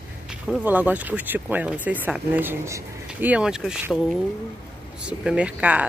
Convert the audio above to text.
Quando eu vou lá, eu gosto de curtir com ela, vocês sabem, né, gente? E onde que eu estou? Supermercado.